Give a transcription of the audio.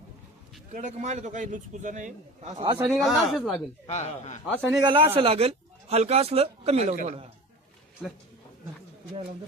कडक माल तो, काही लुचपुचा नाही. असं निघालं असंच लागेल, असं निघालं असं लागेल, हलका असलं कमी लावू थोडं.